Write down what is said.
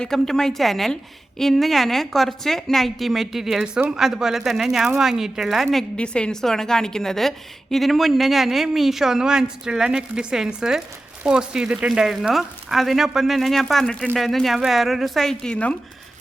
Welcome to my channel. ഇന്ന് ഞാൻ കുറച്ച് നൈറ്റി മെറ്റീരിയൽസും അതുപോലെ തന്നെ ഞാൻ വാങ്ങിയിട്ടുള്ള നെക്ക് ഡിസൈൻസുമാണ് കാണിക്കുന്നത്. ഇതിന് മുന്നേ ഞാൻ മീഷോന്ന് വാങ്ങിച്ചിട്ടുള്ള neck designs post ചെയ്തിട്ടുണ്ടായിരുന്നു. അതിനൊപ്പം തന്നെ ഞാൻ പറഞ്ഞിട്ടുണ്ടായിരുന്നു ഞാൻ വേറൊരു സൈറ്റിൽ നിന്നും